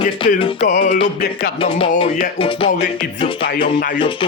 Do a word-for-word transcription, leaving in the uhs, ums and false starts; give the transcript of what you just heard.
Nie tylko lubię, kradną moje utwory i wrzucają na YouTube.